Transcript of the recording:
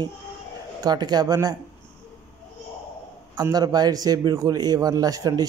Cut cabin है, अंदर बाहर से बिल्कुल A1 lush condition.